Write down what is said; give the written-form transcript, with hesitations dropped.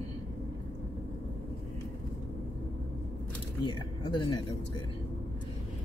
Yeah, other than that, that was good.